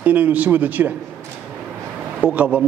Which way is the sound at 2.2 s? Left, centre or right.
Right.